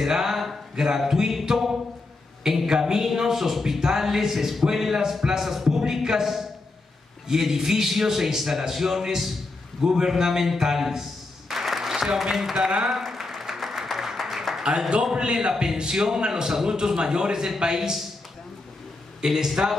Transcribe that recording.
Será gratuito en caminos, hospitales, escuelas, plazas públicas y edificios e instalaciones gubernamentales. Se aumentará al doble la pensión a los adultos mayores del país. El Estado